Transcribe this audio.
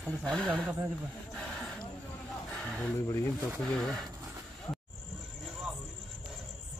साह् निं लैना तां। बोले बड़ी हिम्मत उत्थै गै।